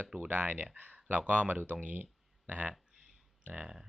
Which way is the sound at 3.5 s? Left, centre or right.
Centre.